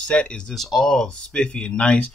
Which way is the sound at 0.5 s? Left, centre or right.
Centre.